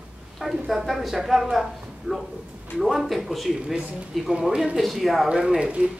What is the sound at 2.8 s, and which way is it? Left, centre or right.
Speech, centre.